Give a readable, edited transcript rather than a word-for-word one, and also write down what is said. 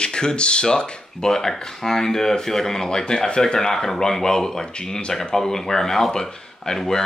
Which could suck, but I kind of feel like I'm gonna like them. I feel like they're not gonna run well with like jeans. Like I probably wouldn't wear them out, but I'd wear